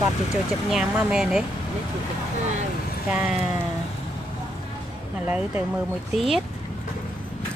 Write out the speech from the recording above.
គាត់ជាចូលចិត្តញ៉ាំហ៎មែនទេ? នេះជាទឹកខាវ ចាឥឡូវទៅមើលមួយទៀត។